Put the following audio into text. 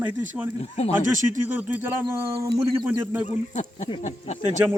नाही ते शिवान आणि जे शेती करतोय त्याला मुलगी पण देत नाही कोण त्यांच्यामुळे.